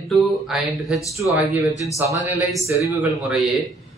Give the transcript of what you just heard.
N2 and H2 ஆகியவற்றின் சமநிலை செறிவுகள் முறையே.